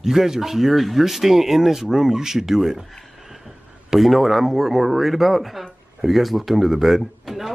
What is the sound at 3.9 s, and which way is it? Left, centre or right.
Speech, centre.